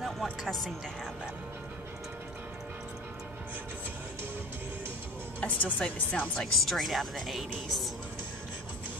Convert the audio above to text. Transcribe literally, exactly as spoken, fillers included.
I don't want cussing to happen. I still say this sounds like straight out of the eighties.